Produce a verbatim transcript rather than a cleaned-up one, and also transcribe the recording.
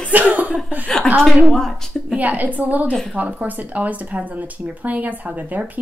So, I can't um, watch. Yeah, it's a little difficult. Of course, it always depends on the team you're playing against, how good their